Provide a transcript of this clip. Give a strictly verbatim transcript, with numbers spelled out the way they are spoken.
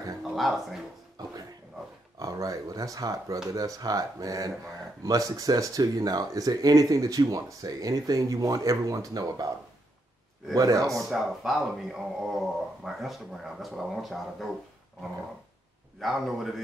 A lot of singles. Okay. You know. All right. Well, that's hot, brother. That's hot, man. Yeah, man. Much success to you now. Is there anything that you want to say? Anything you want everyone to know about? What else? Yeah, man, I want y'all to follow me on uh, my Instagram. That's what I want y'all to do. Um, y'all know what it is.